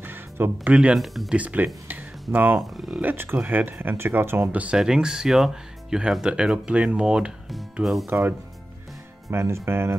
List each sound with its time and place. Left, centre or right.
0.0 s music: right
0.9 s speech: centre
1.3 s speech: right
2.6 s speech: centre
3.0 s speech: right
4.5 s speech: centre
4.7 s speech: centre
8.1 s speech: right